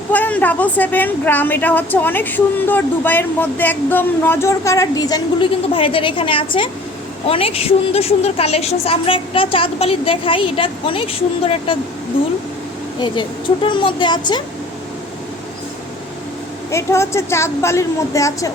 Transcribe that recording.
0.77 গ্রাম। এটা হচ্ছে অনেক সুন্দর দুবাইয়ের মধ্যে একদম নজর কাড়ার ডিজাইনগুলি কিন্তু ভাইদের এখানে আছে। অনেক সুন্দর সুন্দর কালেকশন। আমরা একটা চাঁদবালি দেখাই, এটা অনেক সুন্দর একটা দুল, এই যে ছোটোর মধ্যে আছে। এটা হচ্ছে চাঁদবালির মধ্যে আছে।